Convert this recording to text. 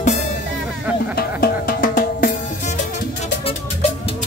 (no speech)